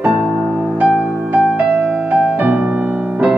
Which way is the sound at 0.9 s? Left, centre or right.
Centre.